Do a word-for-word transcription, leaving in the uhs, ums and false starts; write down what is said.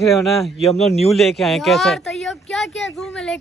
रहे हो ना, ये हम लोग न्यू लेके आए हैं। कैसे? तैयब क्या क्या जू में लेके।